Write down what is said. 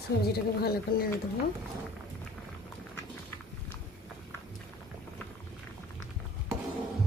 সবজিটাকে ভালো করে নেড়ে দেবো।